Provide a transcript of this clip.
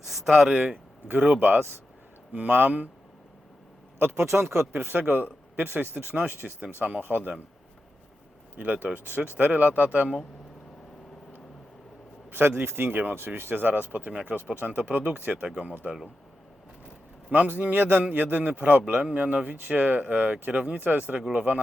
Stary grubas mam od początku, od pierwszej styczności z tym samochodem. Ile to już? 3-4 lata temu? Przed liftingiem oczywiście, zaraz po tym, jak rozpoczęto produkcję tego modelu. Mam z nim jeden, jedyny problem, mianowicie kierownica jest regulowana.